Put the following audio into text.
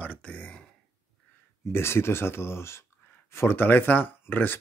Parte. Besitos a todos. Fortaleza, respeto.